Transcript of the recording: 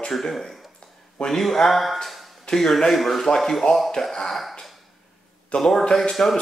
You're doing. When you act to your neighbors like you ought to act, the Lord takes notice.